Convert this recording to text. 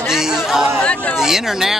The international.